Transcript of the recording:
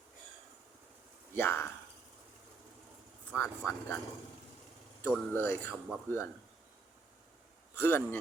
อย่า ฟาดฟันกัน จนเลยคำว่าเพื่อน เพื่อน